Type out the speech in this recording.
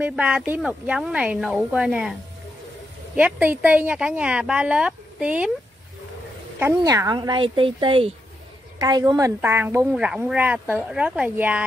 Ba tím một giống này nụ coi nè. Ghép ti ti nha cả nhà, ba lớp tím. Cánh nhọn đây ti ti. Cây của mình tàn bung rộng ra tựa rất là dài.